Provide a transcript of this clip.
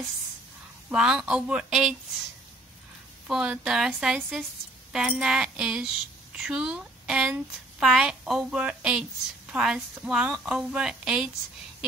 1 over 8. For the sizes banana is 2 and 5 over 8 plus 1 over 8.